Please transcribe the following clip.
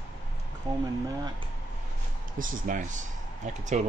Coleman Mach. This is nice. I could totally.